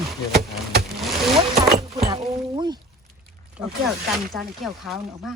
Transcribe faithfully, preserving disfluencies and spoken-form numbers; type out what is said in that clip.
โอ้ยคุณอ่ะโอ้ย เอาแก้วจานจานแก้วขาวนี่ออกมา